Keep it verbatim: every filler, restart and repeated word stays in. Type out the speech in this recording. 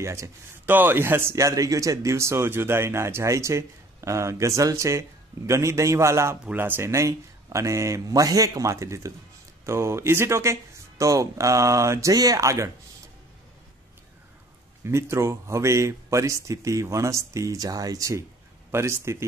છે. તો યસ, યાદ રહી ગયું છે. દિવસો જુદાઈના જાય છે ગઝલ છે, ગની દહીંવાલા ભૂલાશે નહીં અને મહેકમાંથી લીધું હતું. તો is it okay? તો જઈએ આગળ. મિત્રો, હવે પરિસ્થિતિ વણસતી જાય છે, પરિસ્થિતિ.